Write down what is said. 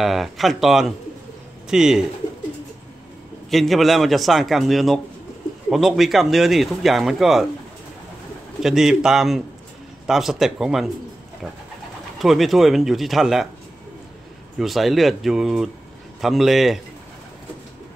ขั้นตอน ที่ กินเข้าไปแล้วมันจะสร้างกล้ามเนื้อนก พอนกมีกล้ามเนื้อนี่ทุกอย่างมันก็ จะดีตาม step ของมันครับ ถ้วยไม่ถ้วยมันอยู่ที่ท่านแล้ว อยู่สายเลือดอยู่ทำเล